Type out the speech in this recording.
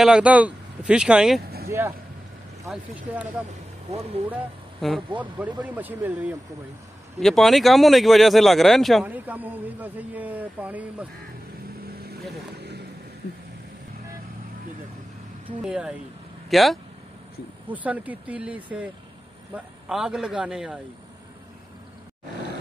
लगता फिश खाएंगे। जी हाँ, आज फिश के आने का बहुत मूड है और बहुत बड़ी बड़ी मच्छी मिल रही है हमको भाई। ये पानी कम होने की वजह से लग रहा है निशान। पानी कम हो गई वैसे ये पानी। ये देखो, ये देखो चूड़े आई। क्या हुसन की तीली से आग लगाने आई।